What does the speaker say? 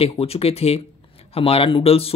हो चुके थे। हमारा नूडल्स।